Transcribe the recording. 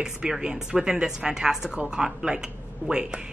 Experienced within this fantastical way.